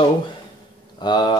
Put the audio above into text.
So,